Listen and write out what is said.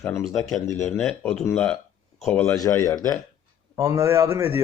Başkanımız da kendilerini odunla kovalayacağı yerde Onlara yardım ediyor.